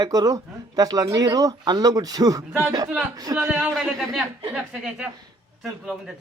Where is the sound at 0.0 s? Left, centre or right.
Right.